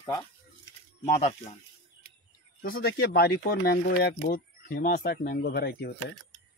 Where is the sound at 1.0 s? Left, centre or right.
Left.